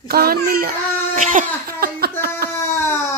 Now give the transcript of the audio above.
കാണുന്നില്ല.